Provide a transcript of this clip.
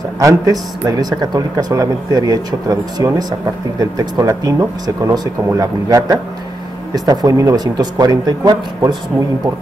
Antes, la Iglesia Católica solamente había hecho traducciones a partir del texto latino, que se conoce como la Vulgata. Esta fue en 1944, por eso es muy importante.